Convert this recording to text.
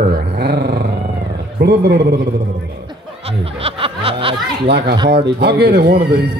It's like a Harley I'll get it one of these.